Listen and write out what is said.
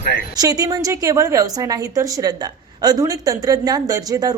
शेती म्हणजे केवळ व्यवसाय नाही, तर श्रद्धा. आधुनिक तंत्रज्ञान, दर्जेदार.